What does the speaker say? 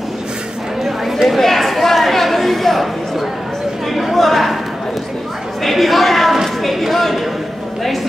Yes, yeah, there you go. Keep it working. Stay behind her. Stay behind her.